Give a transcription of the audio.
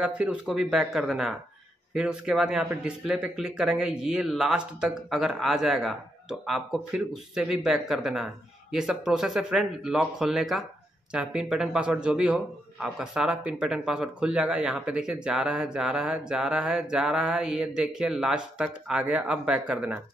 फिर उसको भी बैक कर देना है। फिर उसके बाद यहाँ पे डिस्प्ले पे क्लिक करेंगे, ये लास्ट तक अगर आ जाएगा तो आपको फिर उससे भी बैक कर देना है। ये सब प्रोसेस है फ्रेंड लॉक खोलने का, चाहे pin pattern password जो भी हो, आपका सारा pin pattern password खुल जाएगा। यहाँ पे देखिए जा रहा है, जा रहा है, जा रहा है, जा रहा है, ये देखिए लास्ट तक आ गया। अब बैक कर देना है।